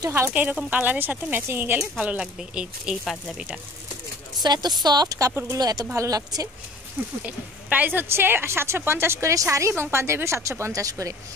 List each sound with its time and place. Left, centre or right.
0.3 s speech: centre
4.4 s a woman's voice: right
7.2 s speech: right